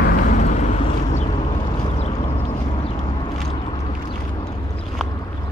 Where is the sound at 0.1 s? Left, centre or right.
Left.